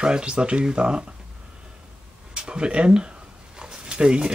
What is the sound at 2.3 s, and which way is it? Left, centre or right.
Speech, right.